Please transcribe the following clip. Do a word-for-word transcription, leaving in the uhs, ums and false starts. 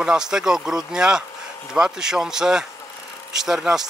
dwunastego grudnia dwa tysiące czternastego.